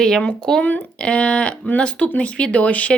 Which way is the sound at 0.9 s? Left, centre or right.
Left.